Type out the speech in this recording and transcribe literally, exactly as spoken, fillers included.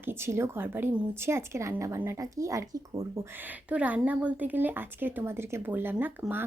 কি ছিল ঘরবাড়ি মুছে আজকে রান্না বান্নাটা কি আর কি করব। তো রান্না বলতে গেলে আজকে তোমাদেরকে বললাম না, মা।